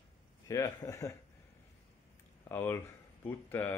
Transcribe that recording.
Here I will put